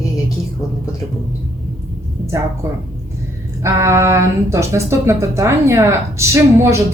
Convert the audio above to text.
Яких вони потребують. Дякую. Ну, тож, наступне питання. Чим може